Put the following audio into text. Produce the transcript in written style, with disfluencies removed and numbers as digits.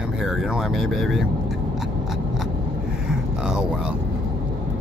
Hair, you know what I mean, baby? Oh, well.